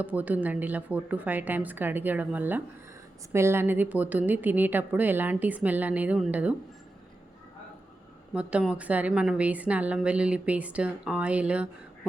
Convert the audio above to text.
పోతుందండి. ఇలా 4 to 5 times కడిగడం వల్ల స్మెల్ అనేది పోతుంది. తినేటప్పుడు ఎలాంటి స్మెల్ అనేది ఉండదు. మొత్తం ఒకసారి మనం వేసిన అల్లం వెల్లుల్లి పేస్ట్, ఆయిల్.